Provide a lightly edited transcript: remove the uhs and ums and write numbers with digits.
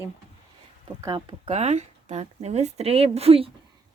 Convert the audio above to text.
Пока-пока. Так, не вистрибуй.